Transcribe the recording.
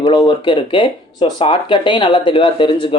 இவ்வளோ ஒர்க் இருக்குது. ஸோ ஷார்ட்கட்டையும் நல்லா தெளிவாக தெரிஞ்சுக்கணும்.